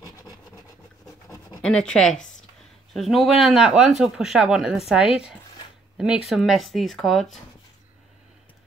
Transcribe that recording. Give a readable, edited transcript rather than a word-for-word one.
And a chest. So there's no winner on that one, so push that one to the side. They make some mess, these cards.